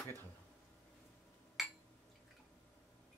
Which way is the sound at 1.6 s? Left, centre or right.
Centre.